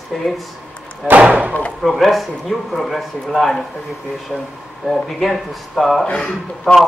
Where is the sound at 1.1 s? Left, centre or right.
Right.